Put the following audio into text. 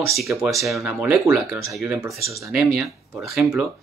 Sí que puede ser una molécula que nos ayude en procesos de anemia, por ejemplo.